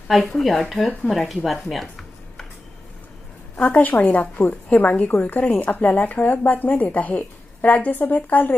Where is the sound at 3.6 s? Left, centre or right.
Left.